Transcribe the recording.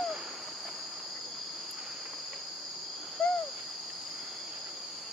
(no speech)